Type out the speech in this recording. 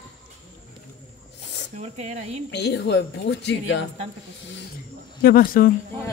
Mejor que era indio. Hijo de puchica. Bastante cocina. ¿Qué pasó?